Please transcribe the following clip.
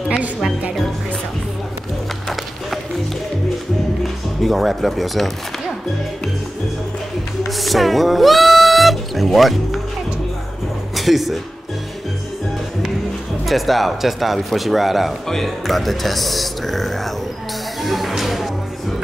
I just wrapped that up myself. You gonna wrap it up yourself? Yeah. Say what? What? Say what? He said. Test out before she ride out. Oh yeah. About to test her out.